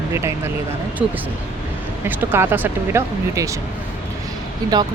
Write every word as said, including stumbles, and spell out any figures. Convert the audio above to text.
Complete అయిందా లేదా అనేది చూపిస్తుంది. నెక్స్ట్ ఖాతా certificate of mutation. ఈ డాక్యుమెంట్.